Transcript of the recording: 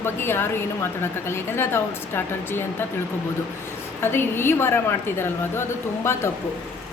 ಬಗ್ಗೆ ಯಾರು ಏನು ಮಾತಾಡೋಕ್ಕಾಗಲ್ಲ, ಯಾಕಂದರೆ ಅದು ಅವ್ರ ಸ್ಟ್ರಾಟರ್ಜಿ ಅಂತ ತಿಳ್ಕೊಬೋದು. ಆದರೆ ಈ ವಾರ ಮಾಡ್ತಿದ್ದಾರಲ್ವ, ಅದು ತುಂಬ ತಪ್ಪು.